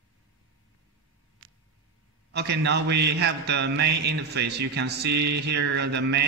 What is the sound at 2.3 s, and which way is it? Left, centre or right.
A man's voice, right.